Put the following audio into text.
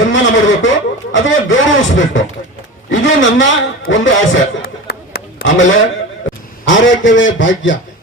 ಸನ್ಮಾನ ಮಾಡಬೇಕು ಅಥವಾ ಗೌರವಿಸಬೇಕು. ಇದು ನನ್ನ ಒಂದು ಆಸೆ. ಆಮೇಲೆ ಆರೋಗ್ಯವೇ ಭಾಗ್ಯ.